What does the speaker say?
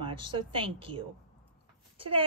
Much, so thank you. Today